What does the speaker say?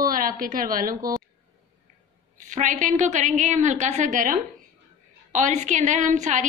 और आपके घर वालों को। फ्राई पैन को करेंगे हम हल्का सा गरम और इसके अंदर हम सारी।